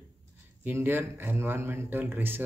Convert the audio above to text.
Indian Environmental Research.